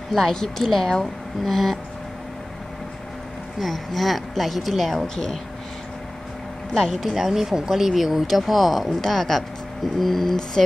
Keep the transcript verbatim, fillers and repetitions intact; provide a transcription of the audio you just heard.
หลายคลิปที่แล้วนะฮะ นะนะฮะ หลายคลิปที่แล้ว โอเค หลายคลิปที่แล้วนี่ผมก็รีวิวเจ้าพ่ออุลตร้ากับ เซ